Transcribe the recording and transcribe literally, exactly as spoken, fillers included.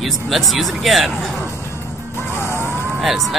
Use, let's use it again. That is nice.